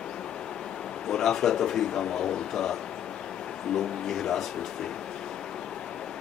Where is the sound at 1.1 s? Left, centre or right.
Centre.